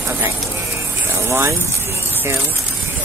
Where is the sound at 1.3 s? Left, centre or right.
Right.